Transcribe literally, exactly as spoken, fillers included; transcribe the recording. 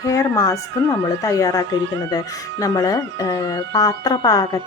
Hair മാസ്കും നമ്മൾ തയ്യാറാക്കിയിരിക്കുന്നത്. നമ്മൾ പാത്രപാക.